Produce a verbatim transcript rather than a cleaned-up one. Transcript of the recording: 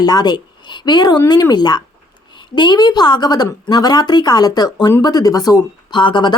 അല്ലാതെ വേറൊന്നിനുമില്ല. ദേവി ഭാഗവതം നവരാത്രി കാലത്ത് ഒൻപത് ദിവസവും ഭാഗവതം.